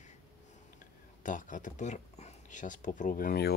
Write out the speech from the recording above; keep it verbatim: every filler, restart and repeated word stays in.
Так, а тепер зараз попробуємо його.